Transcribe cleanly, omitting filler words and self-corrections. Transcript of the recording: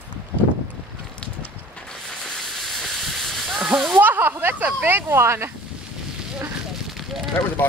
Wow, that's a big one. That was about